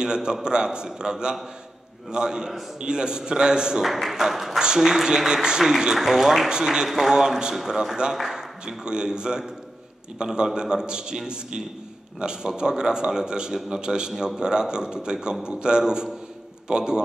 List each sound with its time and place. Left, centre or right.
0.0 s a man's voice: centre
3.8 s speech: centre
4.6 s speech: centre
6.5 s a man's voice: centre
8.6 s a man's voice: centre